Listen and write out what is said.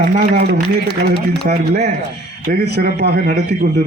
அண்ணா திராவிட முன்னேற்ற கழகத்தின் சார்பில் வெகு சிறப்பாக நடத்தி கொண்டு.